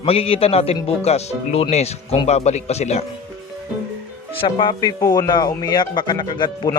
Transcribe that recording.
Makikita natin bukas, Lunes, kung babalik pa sila. Sa puppy po na umiyak, baka nakagat po.